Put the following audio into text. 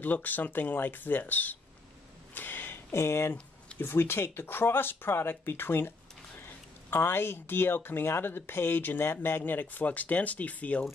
Look something like this. And if we take the cross product between IDL coming out of the page and that magnetic flux density field,